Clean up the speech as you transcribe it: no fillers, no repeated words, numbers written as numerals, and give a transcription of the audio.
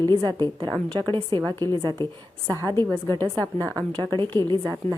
जाते, तर आमच्याकडे सेवा केली जाते. 6 दिवस घटस्थापना आमच्याकडे केली जात नाही.